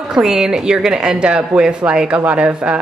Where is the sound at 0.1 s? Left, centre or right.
Centre.